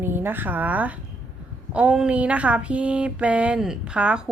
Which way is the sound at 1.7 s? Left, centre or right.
Centre.